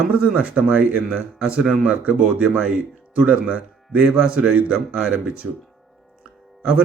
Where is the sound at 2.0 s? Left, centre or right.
Right.